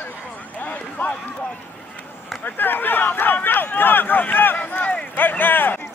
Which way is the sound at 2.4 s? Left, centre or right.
Left.